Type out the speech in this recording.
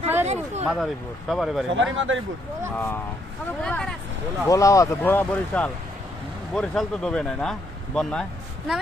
মাদারীপুর। সবারই বাড়ি? সবারই মাদারীপুর। ভোলাও আছে, ভোলা বরিশাল। বরিশাল তো ডোবে নাই না বন্যায়?